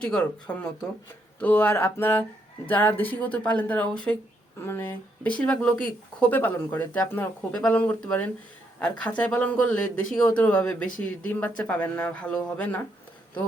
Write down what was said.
পুষ্টিকর সম্মত। তো আর আপনারা যারা দেশি কবুতর পালেন তারা অবশ্যই মানে বেশিরভাগ লোকই খোপে পালন করে, তো আপনারা খোপে পালন করতে পারেন। আর খাঁচায় পালন করলে দেশি কবুতরভাবে বেশি ডিম বাচ্চা পাবেন না, ভালো হবে না। তো।